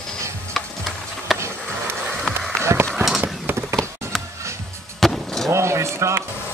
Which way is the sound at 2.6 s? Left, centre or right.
Right.